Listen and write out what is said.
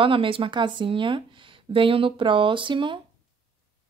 Na mesma casinha, venho no próximo.